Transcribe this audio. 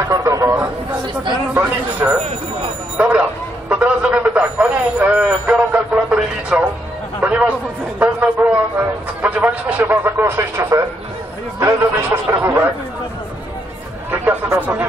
Rekordowa. To liczcie. Dobra, to teraz zrobimy tak. Oni biorą kalkulator i liczą, ponieważ pewno było, spodziewaliśmy się was około 600. Tyle zrobiliśmy strefówek. Kilkaset osób.